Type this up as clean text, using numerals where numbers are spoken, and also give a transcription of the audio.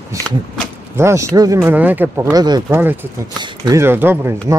Mislim, daš ljudima da neke pogledaju kvalitetan video, dobro.